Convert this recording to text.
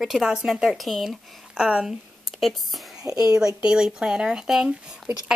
For 2013. It's a like daily planner thing, which I